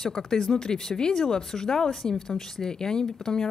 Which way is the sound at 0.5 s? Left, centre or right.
Left.